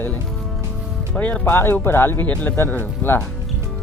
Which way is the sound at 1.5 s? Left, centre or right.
Left.